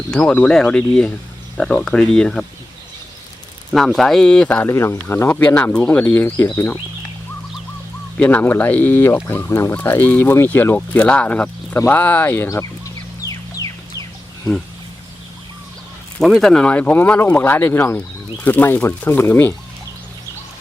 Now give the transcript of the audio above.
เขาก็ดูแลเขาดีๆตัดออกเขาดีๆนะครับ น้ำใสสะอาดเลยพี่น้องน้องเปลี่ยนน้ำดูมันก็ดีจังซี่ล่ะพี่น้อง เปลี่ยนน้ำก็ไหลออกไปน้ำก็ใสบ่มีเชื้อโรคเชื้อรานะครับ สบายนะครับ บ่มีแต่น้อยๆผมเอามาลงบักหลายเด้พี่น้องนี่ชุดใหม่พุ่นทั้งบุญก็มี